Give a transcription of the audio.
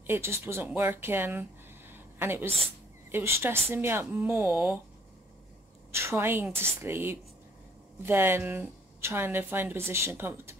It just wasn't working, and it was stressing me out more trying to sleep than trying to find a position comfortable.